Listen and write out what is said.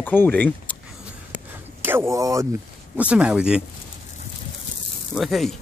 Recording. Go on. What's the matter with you? Well, hey.